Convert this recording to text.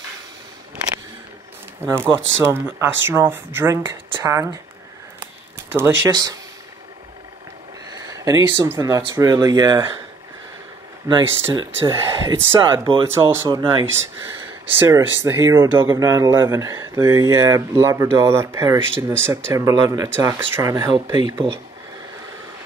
And I've got some astronaut drink, Tang. Delicious. And here's something that's really nice to... It's sad, but it's also nice. Cirrus, the hero dog of 9/11, the Labrador that perished in the September 11 attacks trying to help people.